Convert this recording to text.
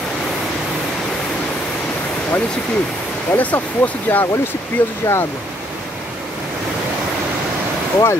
Olha isso aqui. Olha essa força de água, olha esse peso de água. Olha.